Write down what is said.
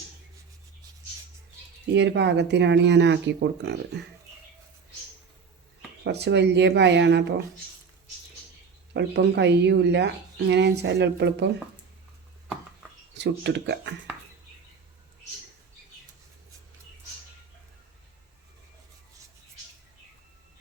ഈ ഒരു പാകത്തിനാണ് ഞാൻ ആക്കി കൊടുക്കുന്നത്. കുറച്ച് വലിയ പായാണ്, അപ്പോൾ എളുപ്പം കഴിയൂല. അങ്ങനെ വെച്ചാൽ എളുപ്പം ചുട്ടെടുക്കുക.